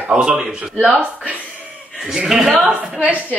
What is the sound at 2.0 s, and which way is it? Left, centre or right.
Speech, centre.